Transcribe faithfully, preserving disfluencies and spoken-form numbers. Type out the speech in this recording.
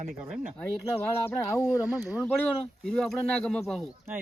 કરો એમ ને? હા, એટલે વાળ આપણે આવું રમણ ભમણ પડ્યું ને હીરું આપણે ના ગમે પાહું. ના.